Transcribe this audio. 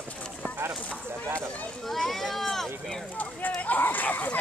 Adam, step that up. There you go.